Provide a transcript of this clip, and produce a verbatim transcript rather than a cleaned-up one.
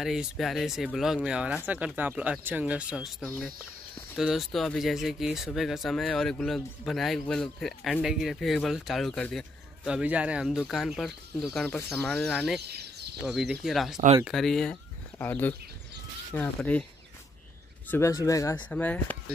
अरे इस प्यारे से ब्लॉग में, और आशा करता हूँ आप लोग अच्छे होंगे, स्वस्थ होंगे। तो दोस्तों अभी जैसे कि सुबह का समय और एक ब्लॉग बनाए, एक ब्लॉग फिर एंड किया, फिर एक ब्लॉग चालू कर दिया। तो अभी जा रहे हैं हम दुकान पर, दुकान पर सामान लाने। तो अभी देखिए रास्ता और करी है और दो यहाँ पर ही सुबह सुबह का समय है। तो।